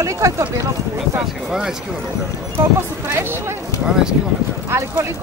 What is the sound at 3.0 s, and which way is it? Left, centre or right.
Music, right.